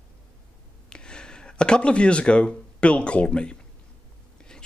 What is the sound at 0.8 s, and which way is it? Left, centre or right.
Speech, centre.